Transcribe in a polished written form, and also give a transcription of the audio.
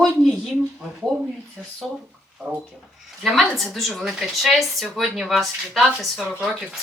Сьогодні їм виповнюється 40 років. Для мене це дуже велика честь сьогодні вас вітати. 40 років.